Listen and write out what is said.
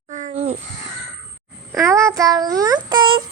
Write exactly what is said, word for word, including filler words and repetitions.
വാങ്ങി. അവ തുറന്നിട്ട്.